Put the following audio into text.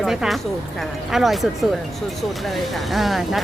ไหมคะ สุดค่ะ อร่อยสุด สุดๆเลยค่ะ ๆนะ